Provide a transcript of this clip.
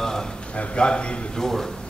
Have gotten in the door.